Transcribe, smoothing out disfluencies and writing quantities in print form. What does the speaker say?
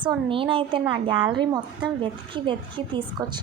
So నేనైతే నా gallery మొత్తం వెతికి వెతికి తీసుకొచ్చి.